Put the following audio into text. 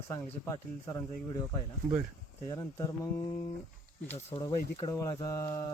सांगलीचे पाटील सरांचा एक व्हिडिओ पाहिला. त्याच्यानंतर मग थोडं वैदिकडं वळायचा.